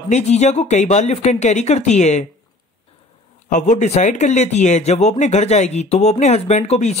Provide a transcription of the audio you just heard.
अपने जीजा को कई बार lift and carry करती है। अब वो डिसाइड कर लेती है जब वो अपने घर जाएगी तो वो अपने हस्बैंड को भी इसी।